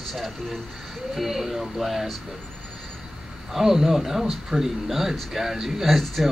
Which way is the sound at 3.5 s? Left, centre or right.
Centre.